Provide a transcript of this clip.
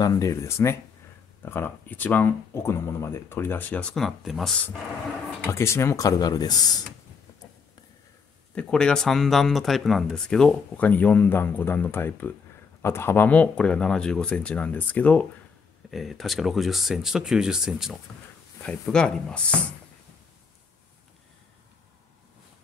段レールですね。だから一番奥のものまで取り出しやすくなってます。開け閉めも軽々です。で、これが3段のタイプなんですけど、他に4段、5段のタイプ。あと幅もこれが75センチなんですけど、確か60センチと90センチのタイプがあります。